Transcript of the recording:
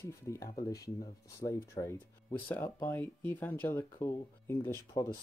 For the Abolition of the Slave Trade was set up by evangelical English Protestants.